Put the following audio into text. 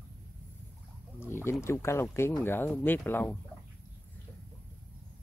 Dính chú cá lau kiếng gỡ biết lâu.